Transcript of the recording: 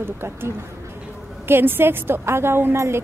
Educativo. Que en sexto haga una lectura.